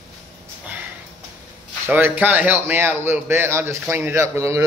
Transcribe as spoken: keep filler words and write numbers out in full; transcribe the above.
So it kinda helped me out a little bit. I'll just clean it up with a little.